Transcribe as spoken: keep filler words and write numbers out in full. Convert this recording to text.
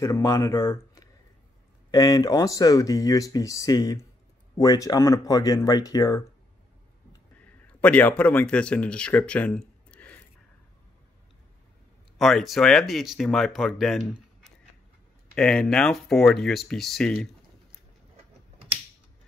To the monitor, and also the U S B C, which I'm gonna plug in right here. But yeah, I'll put a link to this in the description. All right, so I have the H D M I plugged in, and now for the U S B C.